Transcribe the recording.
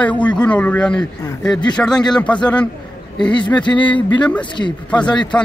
Uygun olur yani. Dışarıdan gelen pazarın hizmetini bilemez ki. Pazarı.